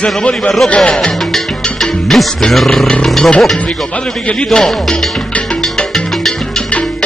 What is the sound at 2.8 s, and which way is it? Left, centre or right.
A man's voice, centre.